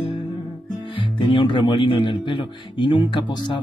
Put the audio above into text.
Tenía un remolino en el pelo y nunca posaba.